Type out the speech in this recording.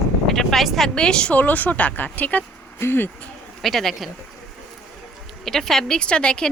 এটার প্রাইস থাকবে 1600 টাকা, ঠিক আছে? এটা দেখেন, এটা ফ্যাব্রিক্সটা দেখেন।